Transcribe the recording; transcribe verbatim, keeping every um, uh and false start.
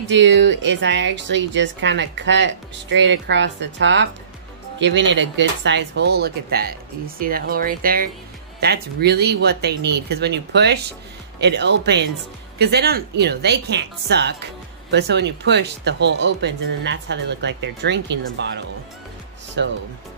Do is I actually just kind of cut straight across the top, giving it a good size hole. Look at that. You see that hole right there? That's really what they need, because when you push, it opens, because they don't, you know, they can't suck. But so when you push, the hole opens, and then that's how they look like they're drinking the bottle. So.